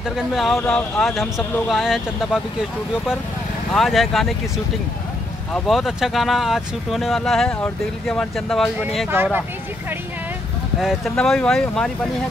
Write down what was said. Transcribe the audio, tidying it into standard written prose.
हैदरगंज में और आज हम सब लोग आए हैं चंदा भाभी के स्टूडियो पर। आज है गाने की शूटिंग और बहुत अच्छा गाना आज शूट होने वाला है। और देख लीजिए हमारी चंदा भाभी बनी है गौरा। जी खड़ी है। चंदा भाभी भाई हमारी बनी है।